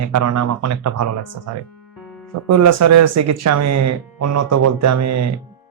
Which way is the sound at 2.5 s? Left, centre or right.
Right.